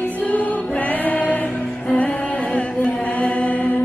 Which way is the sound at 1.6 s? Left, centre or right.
Centre.